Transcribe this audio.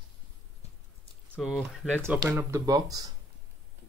So let's open up the box.